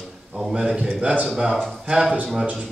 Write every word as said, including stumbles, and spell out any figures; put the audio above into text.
on Medicaid. That's about half as much as